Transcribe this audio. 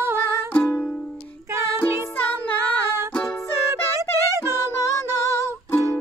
は神様、すべてのもの。